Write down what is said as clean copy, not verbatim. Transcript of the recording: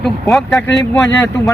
તું કોક તકલીફમાં છે તું.